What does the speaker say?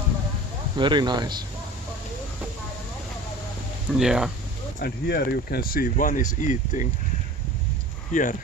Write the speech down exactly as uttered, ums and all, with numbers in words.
Very nice. Yeah. And here you can see one is eating. Here.